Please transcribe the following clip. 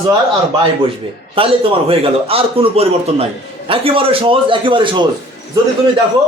আর by বসবে, তাহলে তোমার হয়ে গেল, আর কোনো পরিবর্তন নাই। একেবারে সহজ, একেবারে সহজ। যদি তুমি দেখো।